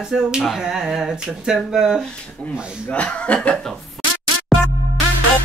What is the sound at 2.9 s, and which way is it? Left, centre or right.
Speech, left.